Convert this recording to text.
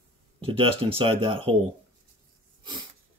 to dust inside that hole.